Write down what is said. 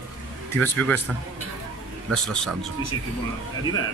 Ti piace più questa? Adesso l'assaggio. Sì, è più buona. È diversa.